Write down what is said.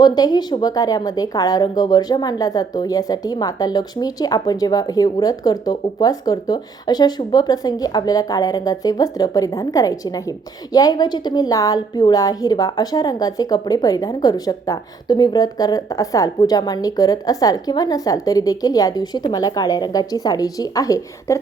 कोणत्याही शुभ कार्यामध्ये काळा रंग वर्ज्य मानला जातो. यासाठी माता लक्ष्मीचे आपण जेव्हा हे व्रत करतो, उपवास करतो, अशा शुभ प्रसंगी आपल्याला काळ्या रंगाचे वस्त्र परिधान करायचे नाही. याऐवजी तुम्ही लाल, पिवळा, हिरवा अशा रंगाचे कपडे परिधान करू शकता. तुम्ही व्रत करत असाल, पूजा मांडणी करत असाल किंवा नसाल तरी देखील या दिवशी तुम्हाला काळ्या रंगाची साडी जी आहे तर.